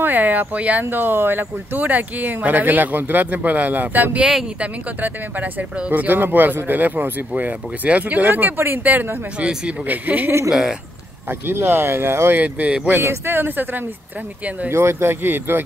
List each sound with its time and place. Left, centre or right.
0.0 s speech: right
8.8 s speech: right
10.5 s speech: centre
11.2 s speech: right
12.4 s speech: right
13.0 s speech: right